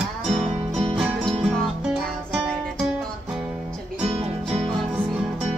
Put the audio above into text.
Đến với chúng con và giờ này để chúng con chuẩn bị đi ngủ, chúng con xin.